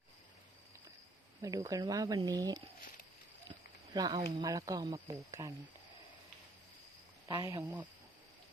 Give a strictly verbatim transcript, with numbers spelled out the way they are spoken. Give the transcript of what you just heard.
มาดูกันว่าวันนี้ เราเอามะละกอมาปลูกกัน ได้ทั้งหมด